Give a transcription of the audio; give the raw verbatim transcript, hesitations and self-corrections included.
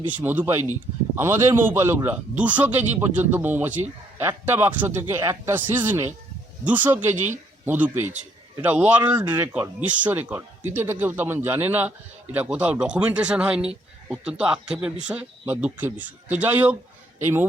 বেশি মধু পাইনি। আমাদের মৌপালকরা দুশো কেজি পর্যন্ত মৌমাছি একটা বাক্স থেকে একটা সিজনে দুশো কেজি মধু পেয়েছে। এটা ওয়ার্ল্ড রেকর্ড, বিশ্ব রেকর্ড। কিন্তু এটা কেউ তেমন জানে না, এটা কোথাও ডকুমেন্টেশন হয়নি। অত্যন্ত আক্ষেপের বিষয় বা দুঃখের বিষয়। তো যাই হোক, এই মৌ।